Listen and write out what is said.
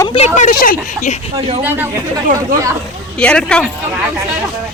Complete ಮಾಡು shall. ಎರಡು.